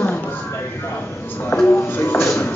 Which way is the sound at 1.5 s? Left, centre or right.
Left.